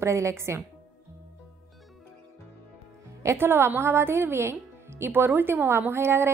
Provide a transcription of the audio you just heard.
Predilección. Esto lo vamos a batir bien y por último vamos a ir agregando